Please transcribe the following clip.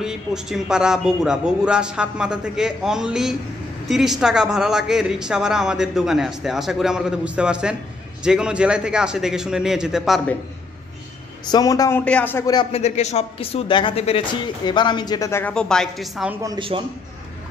পশ্চিমপাড়া, বগুড়া। বগুড়া সাতমাথা থেকে অনলি 30 টাকা ভাড়া লাগে রিক্সা ভাড়া আমাদের দোকানে আসতে। আশা করি আমার কথা বুঝতে পারছেন। যে কোনো জেলায় থেকে আসে দেখে শুনে নিয়ে যেতে পারবেন। সো মোটামুটি আশা করি আপনাদেরকে সব কিছু দেখাতে পেরেছি। এবার আমি যেটা দেখাবো বাইকটির সাউন্ড কন্ডিশন।